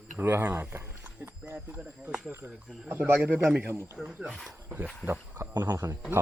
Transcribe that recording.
রুয়া হয় না একটা। আপনার বাঘের পেঁপে আমি খামো। ঠিক আছে, দাও, কোনো সমস্যা নেই, খাও।